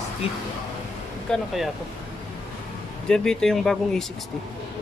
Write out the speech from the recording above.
Magkano kaya to? Jerby, ito yung bagong E60.